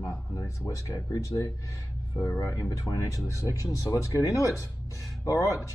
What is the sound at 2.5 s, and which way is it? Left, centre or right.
Speech, left.